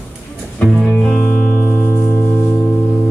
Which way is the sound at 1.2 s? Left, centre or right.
Centre.